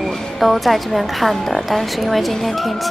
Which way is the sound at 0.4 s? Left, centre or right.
Centre.